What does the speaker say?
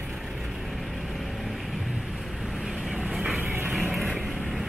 (no speech)